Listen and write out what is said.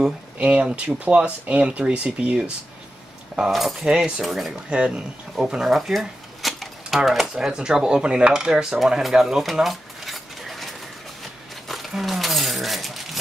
AM2 Plus, AM3 CPUs. Okay, so we're going to go ahead and open her up here. Alright, so I had some trouble opening it up there, so I went ahead and got it open now. Alright.